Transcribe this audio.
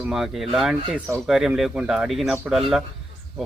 మాకు ఎలాంటి సౌకర్యం లేకుండా అడిగినప్పుడల్లా.